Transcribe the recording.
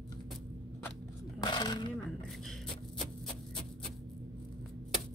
오재미 만들기.